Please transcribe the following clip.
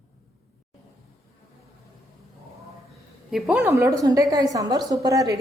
இப்போது நம்மளோட சுண்டைக்காய் சாம்பார் சூப்பராக ரெடி.